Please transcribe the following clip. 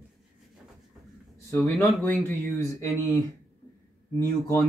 So we're not going to use any new